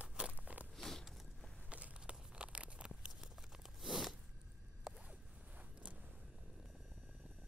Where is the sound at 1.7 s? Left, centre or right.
Right.